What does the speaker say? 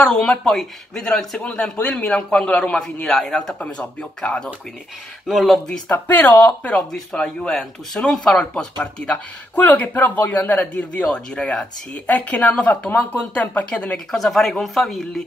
Roma e poi vedrò il secondo tempo del Milan quando la Roma finirà. In realtà poi mi sono bioccato, quindi non l'ho vista, però ho visto la Juventus. Non farò il post partita. Quello che però voglio andare a dirvi oggi, ragazzi, è che ne hanno fatto manco un tempo a chiedermi che cosa farei con Favilli.